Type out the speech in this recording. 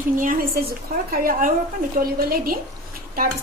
ধুনীয়া হৈছে, জোখৰ খাৰীয়া। আৰু অকণ উতলিবলৈ দিম। তাৰপিছত।